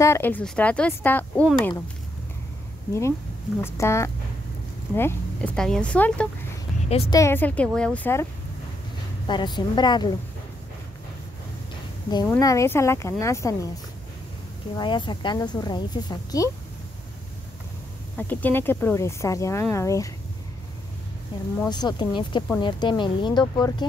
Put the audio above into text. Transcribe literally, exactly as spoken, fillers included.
El sustrato está húmedo. Miren, no está, ¿ve? Está bien suelto. Este es el que voy a usar para sembrarlo. De una vez a la canasta, amigas. Que vaya sacando sus raíces aquí. Aquí tiene que progresar, ya van a ver. Hermoso, tenés que ponerte lindo porque